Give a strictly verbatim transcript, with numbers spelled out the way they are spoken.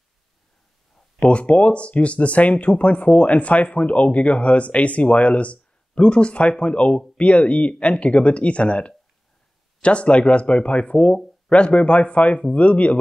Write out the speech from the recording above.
Both boards use the same two point four and five point oh gigahertz A C wireless, Bluetooth five point oh, B L E and Gigabit Ethernet. Just like Raspberry Pi four, Raspberry Pi five will be available.